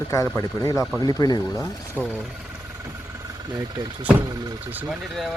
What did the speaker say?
కాయలు పడిపోయినాయి, ఇలా పగిలిపోయినాయి కూడా. So night time చూస్తున్నాం మీరు వచ్చేసి.